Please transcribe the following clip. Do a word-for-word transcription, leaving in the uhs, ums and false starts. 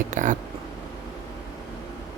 การ์ด